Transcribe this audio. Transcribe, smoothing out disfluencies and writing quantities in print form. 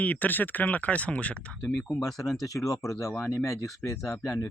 इतर शेतकऱ्यांना काय सांगू शकता? तुम्ही कुंभार सरांचं शेड्यूल वापरत जावा आणि मॅजिक स्प्रेचा प्लॅन.